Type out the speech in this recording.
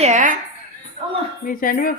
మీ చంటి.